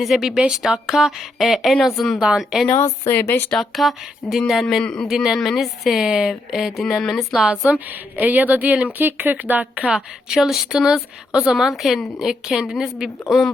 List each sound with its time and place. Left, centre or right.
0.0 s a woman's voice: centre
2.2 s a woman's voice: centre
3.2 s speech: left
3.5 s speech: centre
4.8 s speech: centre
5.0 s speech: centre
8.2 s speech: right
9.0 s speech: right
9.9 s a woman's voice: centre